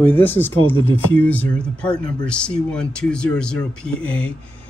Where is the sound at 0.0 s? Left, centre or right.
Centre.